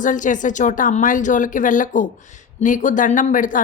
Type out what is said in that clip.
చేసే చోట అమ్మాయిల జోలికి వెళ్ళకు. నీకు దండం పెడతాను.